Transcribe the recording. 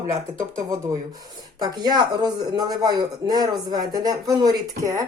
Тобто водою. Так, я наливаю не розведене, воно рідке.